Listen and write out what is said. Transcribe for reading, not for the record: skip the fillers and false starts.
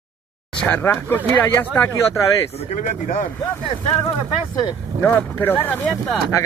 Charrascos, mira, ya está aquí otra vez. ¿Pero qué le voy a tirar? Yo que sea algo que pese. No, pero... La herramienta.